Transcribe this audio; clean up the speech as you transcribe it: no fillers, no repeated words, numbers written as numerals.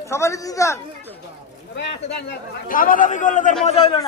সবাই দিতে দাবি করলে তার মজা হইলো না।